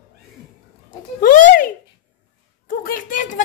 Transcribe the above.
Uy! Google.